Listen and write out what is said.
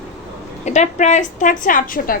এটার প্রাইস থাকছে 800 টাকা।